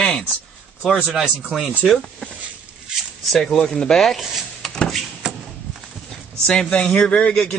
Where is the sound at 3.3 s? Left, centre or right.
Centre.